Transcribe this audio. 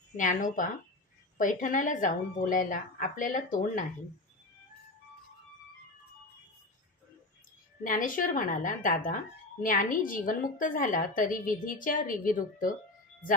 ज्ञानोबा पैठणला जाऊन बोलायला आपल्याला तोंड नाही. ज्ञानेश्वर म्हणाला, दादा, ज्ञानी जीवनमुक्त झाला तरी विधीच्या विरुद्ध.